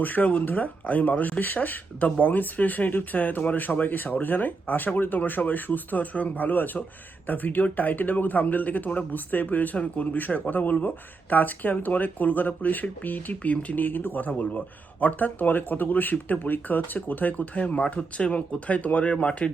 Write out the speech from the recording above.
নমস্কার বন্ধুরা, আমি মানস বিশ্বাস, the Bong inspiration YouTube চ্যানেলে তোমাদের সবাইকে স্বাগত জানাই। আশা করি তোমরা সবাই সুস্থ আছো এবং ভালো আছো। তা ভিডিওর টাইটেল এবং থাম্বনেল দেখে তোমরা বুঝতেই পেরেছো আমি কোন বিষয়ে কথা বলবো। তা আজকে আমি তোমাদের কলকাতা পুলিশের পিইটি পিএমটি নিয়ে কিন্তু কথা বলবো। অর্থাৎ তোমাদের কতগুলো শিফটে পরীক্ষা হচ্ছে, কোথায় কোথায় মাঠ হচ্ছে এবং কোথায় তোমাদের মাঠের